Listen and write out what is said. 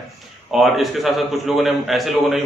और इसके साथ साथ कुछ लोगों ने, ऐसे लोगों ने।